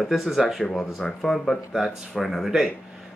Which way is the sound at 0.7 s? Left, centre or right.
Centre.